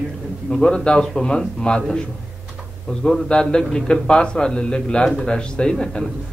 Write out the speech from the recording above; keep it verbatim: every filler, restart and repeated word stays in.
نو ګوره، دا اوس په منځ ماته شو. اوس ګوره، دا لږ لیکل پاس راله، لږ لاندې راشي، صحیح ده که نه؟